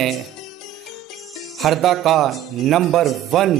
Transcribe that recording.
हरदा का नंबर 1।